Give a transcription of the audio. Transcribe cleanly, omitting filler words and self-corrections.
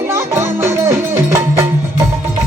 ના કામ રહી.